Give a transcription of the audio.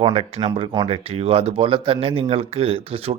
Contact നമ്പറിൽ contact ചെയ്യുക. അതുപോലെ തന്നെ നിങ്ങൾക്ക് തൃശ്ശൂർ.